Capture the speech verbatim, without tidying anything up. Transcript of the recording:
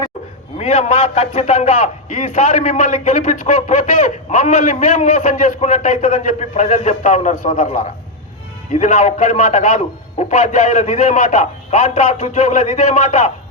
మీ మా ఖచ్చితంగా ఈసారి మిమ్మల్ని గెలిపించుకోకపోతే మమ్మల్ని మేం మోసం చేసుకున్నట్టు అవుతుందని చెప్పి ప్రజలు చెప్తా ఉన్నారు సోదరులారా. ఇది నా ఒక్కడి మాట కాదు, ఉపాధ్యాయులది ఇదే మాట, కాంట్రాక్ట్ ఉద్యోగులది ఇదే మాట.